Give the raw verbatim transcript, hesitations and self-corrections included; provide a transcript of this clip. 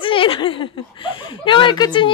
に入れられる。やばい、口に。